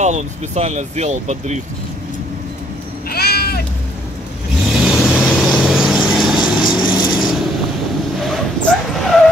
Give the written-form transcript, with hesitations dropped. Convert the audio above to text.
Он специально сделал под дрифт.